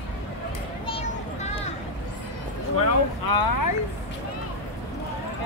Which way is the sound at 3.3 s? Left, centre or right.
Left.